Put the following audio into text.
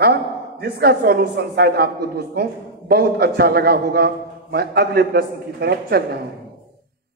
जिसका सॉल्यूशन शायद आपको दोस्तों बहुत अच्छा लगा होगा। मैं अगले प्रश्न की तरफ चल रहा हूं।